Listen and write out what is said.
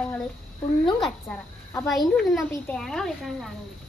ഞങ്ങള് ഫുള്ളും കച്ചറ. അപ്പൊ അതിന്റെ ഉള്ളിൽ നിന്ന് ഈ തേങ്ങ പൊളിക്കാൻ കാണുന്നത്.